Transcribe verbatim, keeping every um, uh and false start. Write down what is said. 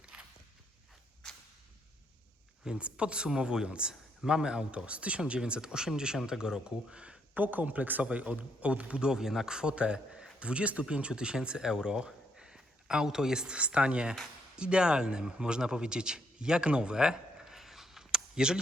Więc podsumowując, mamy auto z tysiąc dziewięćset osiemdziesiątego roku po kompleksowej od-, odbudowie na kwotę dwudziestu pięciu tysięcy euro. Auto jest w stanie idealnym, można powiedzieć, jak nowe. Jeżeli